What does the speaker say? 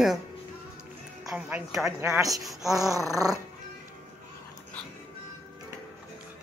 Oh my goodness.